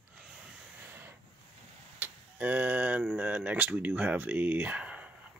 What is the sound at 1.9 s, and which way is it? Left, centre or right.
Vehicle, right.